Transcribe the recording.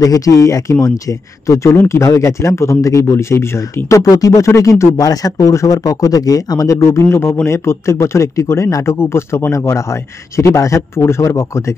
দেখেছি এই একই মঞ্চে। তো চলুন কিভাবে গেছিলাম প্রথম থেকেই বলি সেই বিষয়টি। তো প্রতি বছরে কিন্তু বারাসাত পৌরসভার পক্ষ থেকে আমাদের রবীন্দ্র ভবনে প্রত্যেক বছর একটি করে নাটক উপস্থাপনা করা হয়, সেটি বারাসাত পৌরসভার পক্ষ থেকে।